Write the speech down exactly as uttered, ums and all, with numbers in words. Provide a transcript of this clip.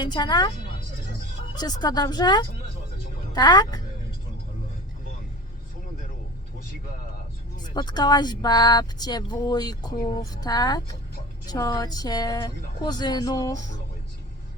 괜찮아? Wszystko dobrze? Tak? Spotkałaś babcię, wujków, tak? Ciocie, kuzynów.